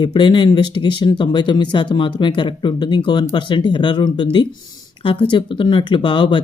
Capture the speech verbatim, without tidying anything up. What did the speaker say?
ఎప్పుడైనా ఇన్వెస్టిగేషన్ తొంభై తొమ్మిది శాతం మాత్రమే కరెక్ట్ ఉంటుంది, ఇంకో one percent error ఉంటుంది. అక్క చెప్తున్నట్లు బావ.